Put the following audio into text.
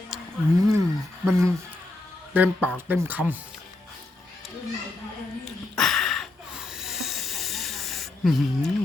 มัน เต็มปากเต็มคำ